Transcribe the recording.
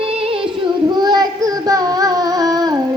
শুধু একবার।